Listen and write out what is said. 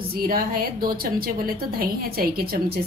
जीरा है, 2 चमचे बोले तो दही है चाय के चमचे।